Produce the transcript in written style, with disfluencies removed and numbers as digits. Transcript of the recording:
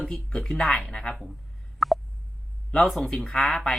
ที่เกิดขึ้นได้นะครับผม เราส่งสินค้าไป